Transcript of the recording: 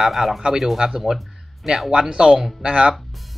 ลองเข้าไปดูครับ สมมติเนี่ยวันส่งนะครับ